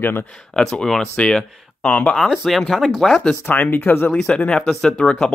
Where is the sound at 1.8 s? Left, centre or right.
Left.